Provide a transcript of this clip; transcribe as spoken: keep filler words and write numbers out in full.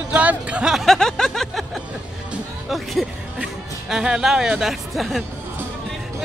Drive car. Okay. Uh-huh, now I understand.